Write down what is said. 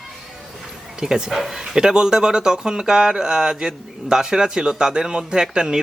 ঠিক আছে, এটা বলতে পারো তখনকার যে দাসেরা ছিল তাদের মধ্যে একটা।